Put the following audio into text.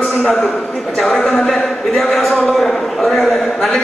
ഉണ്ടാക്കും. പക്ഷെ അവരൊക്കെ നല്ല വിദ്യാഭ്യാസമുള്ളവരാണ്, വളരെയേറെ നല്ല.